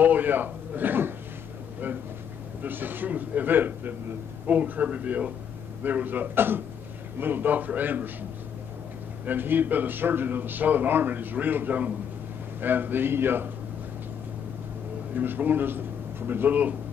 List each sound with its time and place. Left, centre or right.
0.0 s speech: right
2.6 s a man's voice: right
9.2 s a man's voice: right
15.1 s speech: right